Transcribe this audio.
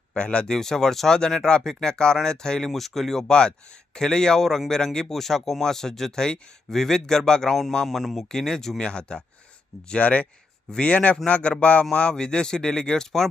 પહેલા દિવસે વરસાદ અને ટ્રાફિકને કારણે થયેલી મુશ્કેલીઓ બાદ ખેલૈયાઓ રંગબેરંગી પોશાકોમાં સજ્જ થઈ વિવિધ ગરબા ગ્રાઉન્ડમાં મન મૂકીને ઝૂમ્યા હતા, જ્યારે વીએનએફના ગરબામાં વિદેશી ડેલિગેટ્સ પણ.